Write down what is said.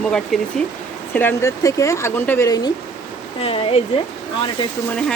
মুখ আটকে দিছি, সিলিন্ডার থেকে আগুনটা বেরোয়নি। এই যে আমার এটা একটু মনে হয়।